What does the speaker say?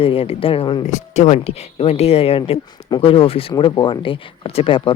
കയറിയാണ്ട് ഇതാണ് നമ്മൾ നെക്സ്റ്റ് വണ്ടി. ഈ വണ്ടി കയറിയാണ്ട് നമുക്കൊരു ഓഫീസും കൂടെ പോകാണ്ട് കുറച്ച് പേപ്പർ.